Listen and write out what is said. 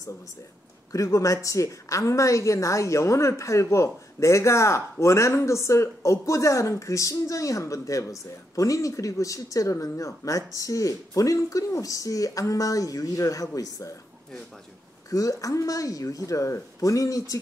써보세요. 그리고 마치 악마에게 나의 영혼을 팔고 내가 원하는 것을 얻고자 하는 그 심정이 한번 돼보세요. 본인이 그리고 실제로는요, 마치 본인은 끊임없이 악마의 유희를 하고 있어요. 예, 맞아요. 그 악마의 유희를 본인이